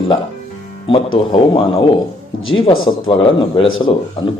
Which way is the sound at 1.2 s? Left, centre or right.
Left.